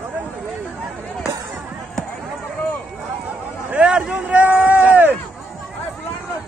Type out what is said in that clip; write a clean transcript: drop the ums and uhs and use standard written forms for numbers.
ए अर्जुन रे।